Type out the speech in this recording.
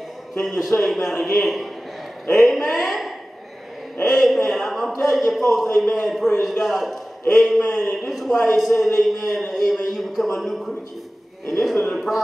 Can you say amen again? Amen? Amen. I'm telling you folks, amen, praise God. Amen. And this is why he said amen, amen, you become a new creature. And this is the problem.